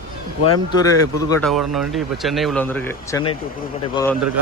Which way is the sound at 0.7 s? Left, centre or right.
Centre.